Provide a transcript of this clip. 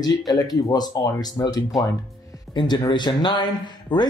Regieleki was on its melting point. In Generation 9,